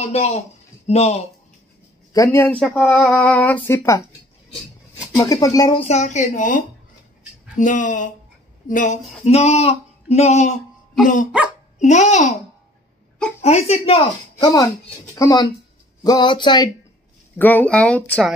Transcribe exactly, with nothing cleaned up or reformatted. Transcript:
No, no. Ganyan siya kasipat. Makipaglaro sa akin, oh. No, no, no, no, no, no. I said no. Come on, come on. Go outside. Go outside.